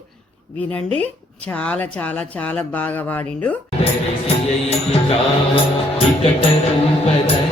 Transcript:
వినండి, చాలా చాలా చాలా బాగా పాడిండు. వికట రూప.